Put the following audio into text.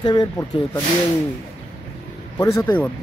Que ver porque también, por eso te digo,